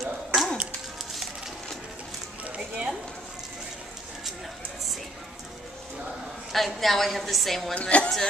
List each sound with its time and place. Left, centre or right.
0.0 s a sound: centre
2.4 s music: right
6.5 s a woman's voice: centre
7.7 s a woman's voice: left